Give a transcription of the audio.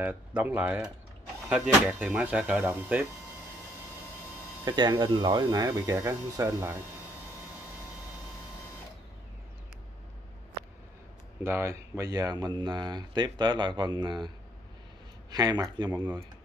Đóng lại, hết giấy kẹt thì máy sẽ khởi động tiếp. Cái trang in lỗi nãy bị kẹt á, nó sẽ in lại. Rồi bây giờ mình tiếp tới là phần hai mặt nha mọi người.